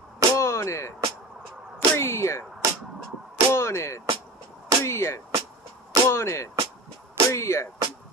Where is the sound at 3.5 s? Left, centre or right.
Left.